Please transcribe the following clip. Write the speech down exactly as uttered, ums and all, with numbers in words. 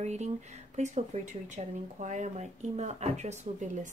Reading, please feel free to reach out and inquire. My email address will be listed.